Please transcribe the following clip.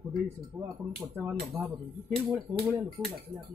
ଖୁଦେଇ ଶିଳ୍ପ, ଆପଣଙ୍କୁ କଞ୍ଚାମାଲ ଅଭାବ ରହୁଛି, କେଉଁ ଭଳିଆ ଲୋକକୁ ବାଛିଲେ ଆପଣ?